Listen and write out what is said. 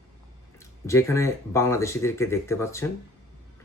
যেখানে বাংলাদেশিদেরকে দেখতে পাচ্ছেন।